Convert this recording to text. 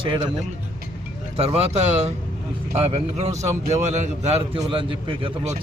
చేయడము, తర్వాత ఆ వెంకటరమణ స్వామి దేవాలయానికి దారి తీయాలని చెప్పి గతంలో.